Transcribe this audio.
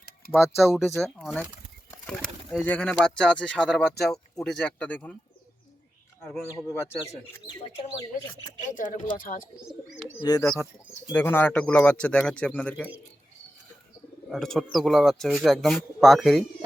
বাচ্চা উঠেছে অনেক। এই যে এখানে বাচ্চা আছে, সাদার বাচ্চা উঠেছে একটা, দেখুন। আর কোনো হবে বাচ্চা আছে? যে দেখো, দেখুন আর একটা গোলা বাচ্চা দেখাচ্ছি আপনাদেরকে। একটা ছোট্ট গোলা বাচ্চা হয়েছে, একদম পাখেরই।